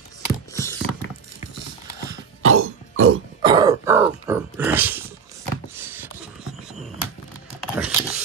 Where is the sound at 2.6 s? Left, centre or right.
Right.